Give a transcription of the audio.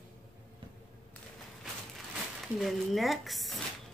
And then next,